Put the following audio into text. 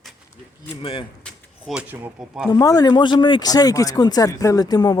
Які ми хочемо попасти. Ну мало ли, може, ми ще якийсь концерт прилетимо.